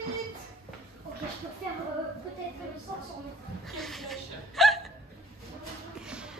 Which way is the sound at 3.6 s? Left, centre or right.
Centre.